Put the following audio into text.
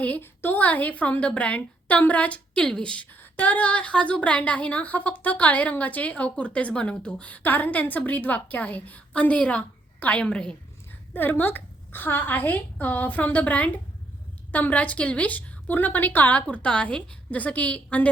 तो आहे from the brand Tamraj Kilvish. तर हा जो ब्रँड आहे ना, हा फक्त काळे रंगाचे कुर्तेच बनवतो, कारण त्यांचं ब्रीद वाक्य आहे अंधेरा कायम रहे. तर मग हा आहे from the brand Tamraj Kilvish. पूर्णपणे काळा कुर्ता आहे, जसं की अंधेरा.